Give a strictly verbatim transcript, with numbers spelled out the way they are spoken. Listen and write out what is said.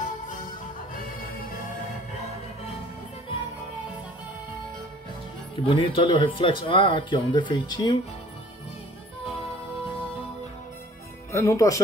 Que bonito, olha o reflexo. Ah, aqui ó, um defeitinho. Eu não tô achando.